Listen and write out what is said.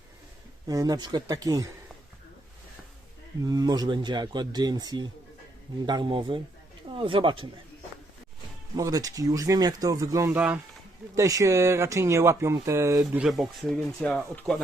Na przykład taki, może będzie akurat GMC darmowy. No, zobaczymy. Mordeczki, już wiem, jak to wygląda. Te się raczej nie łapią, te duże boksy, więc ja odkładam.